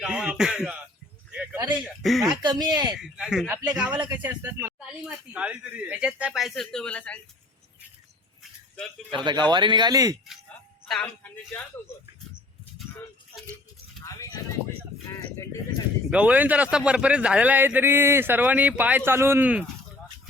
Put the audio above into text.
अरे हा कमी आहे. आपल्या गावाला कसे असतात मला काळी माती, त्याच्यात काय पाय सरतोय मला सांग. तर आता गवारी निघाली. हा, घंटेचं. गवळींचा रस्ता परपरीत झालेला आहे, तरी सर्वांनी पाय चालून.